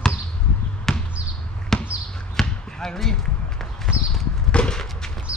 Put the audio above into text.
Hi, Lee.